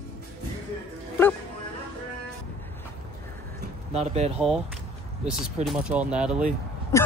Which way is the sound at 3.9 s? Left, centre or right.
Centre.